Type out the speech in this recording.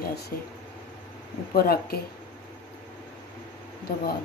ऐसे ऊपर रख के दबा।